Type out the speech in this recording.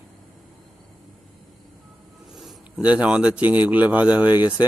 Just আমাদের চিংড়িগুলো ভাজা হয়ে গেছে।